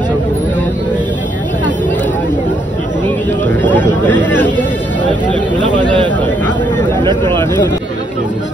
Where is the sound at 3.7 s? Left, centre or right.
Centre.